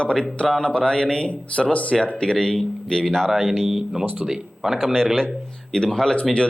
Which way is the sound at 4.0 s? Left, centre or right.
Right.